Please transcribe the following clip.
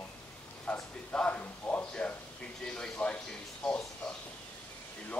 Aspettare un po' per ricevere qualche risposta.